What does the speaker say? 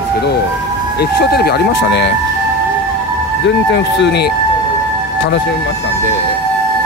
ですけど、液晶テレビありましたね。全然普通に楽しめましたんで。